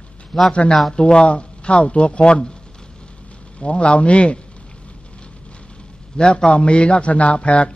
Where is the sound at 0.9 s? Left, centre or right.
Left.